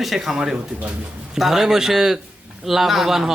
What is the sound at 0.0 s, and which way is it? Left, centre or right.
Speech, centre.